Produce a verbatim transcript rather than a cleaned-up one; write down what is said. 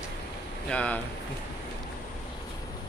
Ya.